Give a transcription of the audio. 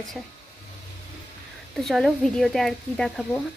তো চলো ভিডিওতে আর কি দেখাবো।